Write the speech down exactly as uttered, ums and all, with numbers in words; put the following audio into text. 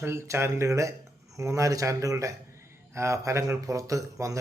ചാനലുകളെ മൂന്നാല് ചാനലുകളുടെ ഫലങ്ങൾ പുറത്ത് വന്നു.